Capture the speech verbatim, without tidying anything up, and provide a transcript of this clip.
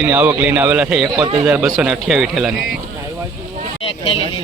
આવક લઈને આવેલા છે એકોતેર હજાર બસો ને અઠ્યાવીસ ઠેલાની.